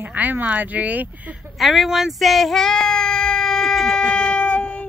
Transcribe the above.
I'm Audrey. Everyone say hey!